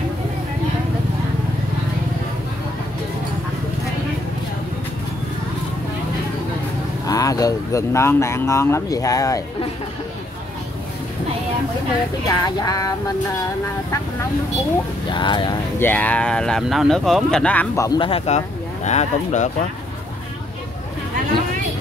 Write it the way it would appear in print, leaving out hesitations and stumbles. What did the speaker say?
À, gừng non này ăn ngon lắm gì hai ơi. Mua cái già già mình tắt nấu nước uống. Trời ơi, già làm nấu nước uống cho nó ấm bụng đó hả cô? Dạ, cũng được quá.